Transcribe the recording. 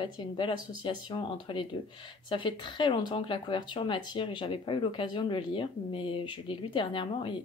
Il y a une belle association entre les deux. Ça fait très longtemps que la couverture m'attire et j'avais pas eu l'occasion de le lire, mais je l'ai lu dernièrement et